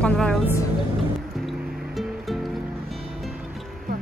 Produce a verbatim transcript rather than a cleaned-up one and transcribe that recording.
Понравилось.